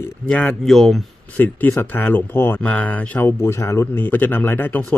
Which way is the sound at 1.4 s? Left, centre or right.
Left.